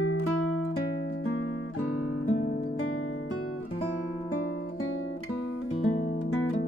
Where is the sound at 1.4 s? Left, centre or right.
Left.